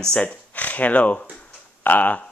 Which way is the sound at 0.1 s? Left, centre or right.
Left.